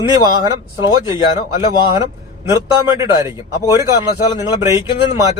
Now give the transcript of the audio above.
ഈ വാഹനം സ്ലോ ചെയ്യാനോ അല്ല വാഹനം നിർത്താൻ വേണ്ടിയിട്ടായിരിക്കും. അപ്പൊ ഒരു കാരണവശാലും നിങ്ങൾ ബ്രേക്കിൽ നിന്ന് മാറ്റി.